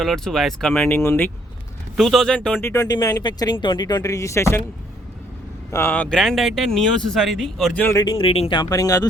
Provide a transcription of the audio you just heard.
Alerts, voice commanding ఉంది. 2020 manufacturing, 2020 registration, Grand i10 Nios sir ఇది. Original reading, reading tampering కాదు.